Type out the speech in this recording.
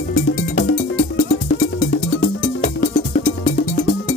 (no speech)